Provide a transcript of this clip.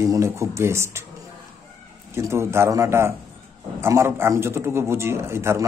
মনে খুব বেস্ট। কিন্তু ধারণাটা আমার, আমি যতটুকু বুঝি এই ধারণা।